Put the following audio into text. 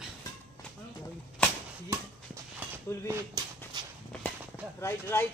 Right, right.